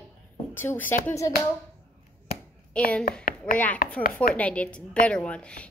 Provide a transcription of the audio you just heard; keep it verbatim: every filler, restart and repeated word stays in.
Two seconds ago, and react for Fortnite, it's a better one.